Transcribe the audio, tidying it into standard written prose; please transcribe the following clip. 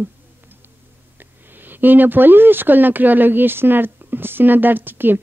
Είναι πολύ δύσκολο να κρυολογήσεις στην Ανταρκτική.